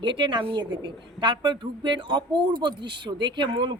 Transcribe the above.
গেটে নামিয়ে দেবে। তারপর ঢুকবেন, অপূর্ব দৃশ্য দেখে মন।